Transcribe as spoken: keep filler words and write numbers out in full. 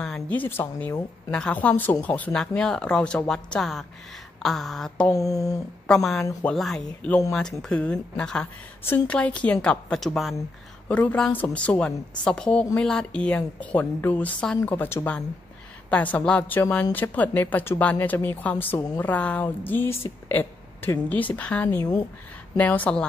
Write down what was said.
มาณ ยี่สิบสอง นิ้วนะคะ ความสูงของสุนัขเนี่ยเราจะวัดจาก ตรงประมาณหัวไหล่ลงมาถึงพื้นนะคะ ซึ่งใกล้เคียงกับปัจจุบัน รูปร่างสมส่วน สะโพกไม่ลาดเอียง ขนดูสั้นกว่าปัจจุบัน แต่สำหรับ German Shepherd ในปัจจุบันเนี่ยจะมีความสูงราว ยี่สิบเอ็ดถึงยี่สิบห้า นิ้ว แนวสันหลัง